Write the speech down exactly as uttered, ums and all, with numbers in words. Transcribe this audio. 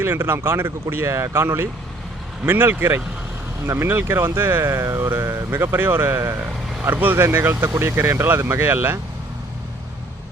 இன்று நாம் காண இருக்கக்கூடிய காணொளி மின்னல் கீரை. இந்த மின்னல் கீரை வந்து ஒரு மிகப்பெரிய ஒரு அற்புதத்தை நிகழ்த்தக்கூடிய கீரை என்றால் அது மிகையல்ல.